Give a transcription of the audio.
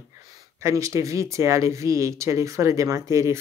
ca niște vițe ale viei, celei fără de materie.